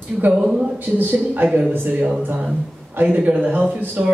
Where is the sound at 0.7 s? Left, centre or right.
Right.